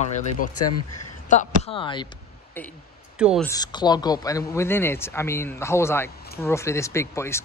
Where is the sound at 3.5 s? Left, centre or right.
Centre.